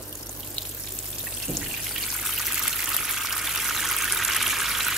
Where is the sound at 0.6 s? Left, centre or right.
Left.